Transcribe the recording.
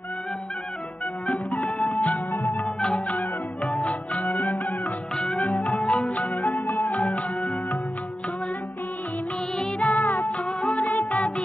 Tulsi Meera.